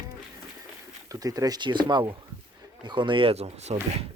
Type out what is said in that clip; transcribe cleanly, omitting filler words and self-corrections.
Tutaj treści jest mało. Niech one jedzą sobie.